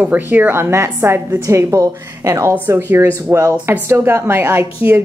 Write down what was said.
Over here on that side of the table and also here as well. I've still got my IKEA